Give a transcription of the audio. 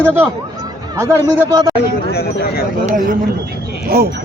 देतो 1000 मी देतो आता. हो.